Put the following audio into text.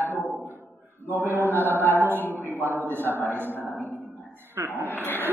No veo nada malo siempre y cuando desaparezca la víctima, ¿no?